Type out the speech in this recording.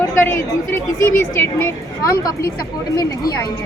छोड़कर दूसरे किसी भी स्टेट में आम पब्लिक सपोर्ट में नहीं आई है।